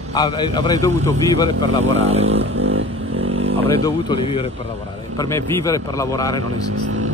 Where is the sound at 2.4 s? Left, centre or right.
Right.